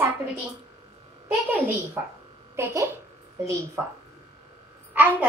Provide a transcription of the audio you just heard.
Activity. Take a leaf. Take a leaf. And